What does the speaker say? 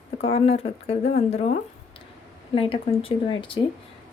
இந்த கார்னர் இருக்கிறது வந்துடும். லைட்டாக கொஞ்சம் இதுவாகிடுச்சு.